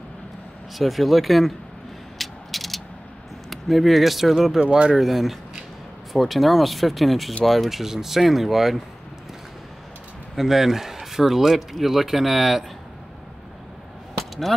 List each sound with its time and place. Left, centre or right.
0.7 s speech: centre
2.1 s ratchet: centre
3.4 s speech: centre
4.6 s speech: right
4.9 s speech: centre
10.3 s speech: centre
14.1 s a sound: centre